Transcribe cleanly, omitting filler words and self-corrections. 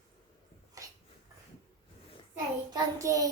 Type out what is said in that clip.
ใส่กางเก